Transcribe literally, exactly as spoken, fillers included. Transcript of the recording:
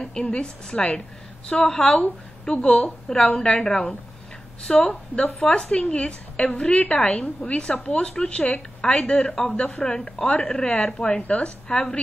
In this slide. So how to go round and round? So the first thing is, every time we supposed to check either of the front or rear pointers have.